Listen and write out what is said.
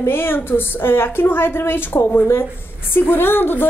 Elementos, aqui no Rider-Waite Common, né? Segurando